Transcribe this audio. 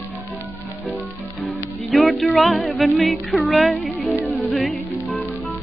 You're driving me crazy.